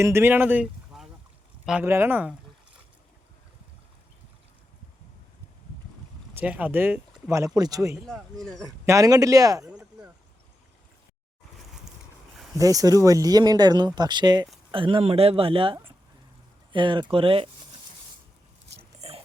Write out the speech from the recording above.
എന്ത് മീനാണത്? പാകബ്രാലാണോ? ചേ, അത് വല പൊളിച്ചു പോയി. ഞാനും കണ്ടില്ല. ഗൈസ്, ഒരു വലിയ മീൻ ഉണ്ടായിരുന്നു. പക്ഷേ അത് നമ്മുടെ വല ഏറെക്കുറെ.